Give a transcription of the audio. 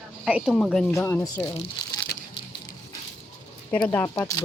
Ay, itong magandang ano, sir. Oh. Pero dapat.